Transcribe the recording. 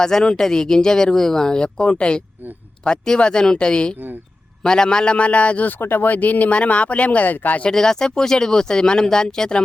వజన్ ఉంటుంది, గింజ వెరుగు ఎక్కువ ఉంటాయి, పత్తి వజన్ ఉంటుంది. మళ్ళా మళ్ళా మళ్ళా చూసుకుంటా పోయి దీన్ని మనం ఆపలేం కదా. అది కాసేది కాస్తే పూసేది పూస్తుంది, మనం దాని చేతిలో.